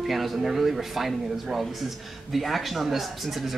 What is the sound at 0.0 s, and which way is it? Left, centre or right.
A man's voice, centre.